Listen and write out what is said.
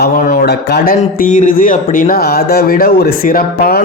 அவனோட கடன் தீருது அப்படின்னா அதை விட ஒரு சிறப்பான